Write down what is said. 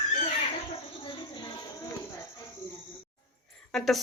आता.